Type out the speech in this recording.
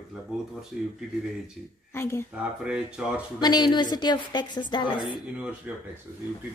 ବହୁତ ବର୍ଷ ୟୁଟିଡି ରେ ହେଇଛି। ତାପରେ ଚର୍ଚ୍ଚ। ମାନେ University of Texas Dallas. University of Texas, UT.